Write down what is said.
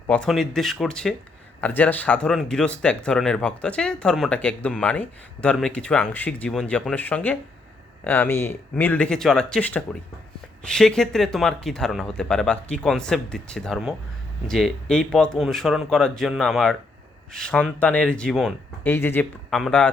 পথ নির্দেশ করছে। আর যারা সাধারণ গৃহস্থ এক ধরনের ভক্ত আছে, ধর্মটাকে একদম মানি, ধর্মের কিছু আংশিক জীবনযাপনের সঙ্গে আমি মিল রেখে চলার চেষ্টা করি, সেক্ষেত্রে তোমার কি ধারণা হতে পারে বা কী কনসেপ্ট দিচ্ছে ধর্ম যে এই পথ অনুসরণ করার জন্য আমার সন্তানের জীবন, এই যে যে আমরা।